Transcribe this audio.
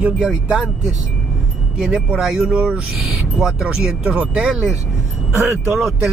De habitantes, tiene por ahí unos 400 hoteles. Todos los hoteles.